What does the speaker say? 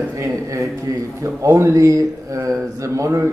Only the mono.